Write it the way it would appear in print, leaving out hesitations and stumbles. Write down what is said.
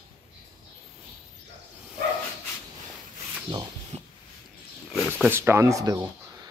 लो, इसका स्टांस देखो।